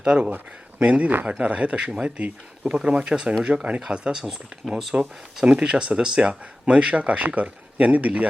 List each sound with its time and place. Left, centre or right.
0.0 s speech: right
4.2 s speech: centre
4.9 s speech: right